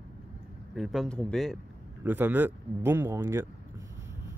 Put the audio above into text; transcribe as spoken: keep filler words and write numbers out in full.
Je vais pas me tromper, le fameux boomerang.